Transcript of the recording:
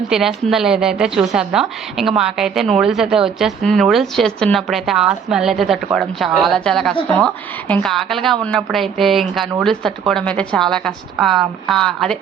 తినేస్తుందా లేదైతే చూసేద్దాం. ఇంకా మాకైతే నూడిల్స్ అయితే వచ్చేస్తుంది. నూడిల్స్ చేస్తున్నప్పుడు అయితే ఆ స్మెల్ అయితే తట్టుకోవడం చాలా చాలా కష్టము. ఇంకా ఆకలిగా ఉన్నప్పుడు అయితే ఇంకా నూడిల్స్ తట్టుకోవడం అయితే చాలా కష్టం. అదే.